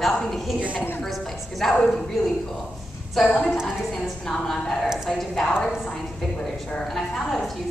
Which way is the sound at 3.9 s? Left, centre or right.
Centre.